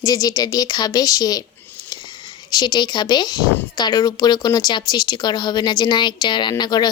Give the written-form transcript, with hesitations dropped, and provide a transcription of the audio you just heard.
যে যেটা দিয়ে খাবে সে সেটাই খাবে, কারোর উপরে কোনো চাপ সৃষ্টি করা হবে না যে না একটা রান্না করা।